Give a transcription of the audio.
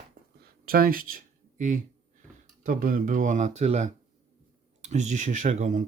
część i to by było na tyle z dzisiejszego montażu.